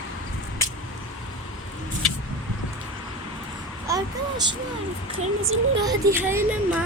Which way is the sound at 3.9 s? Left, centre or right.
Centre.